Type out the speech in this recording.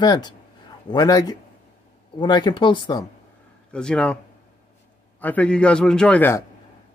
Event when I can post them, because, you know, I figure you guys would enjoy that.